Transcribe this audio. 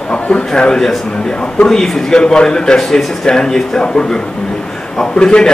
అప్పుడు ట్రావెల్ చేస్తుందండి. అప్పుడు ఈ ఫిజికల్ బాడీలో టెస్ట్ చేసి స్కాన్ చేస్తే అప్పుడు దొరుకుతుంది. అప్పటికే.